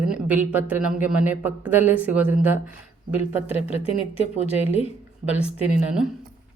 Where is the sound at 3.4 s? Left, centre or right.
Left.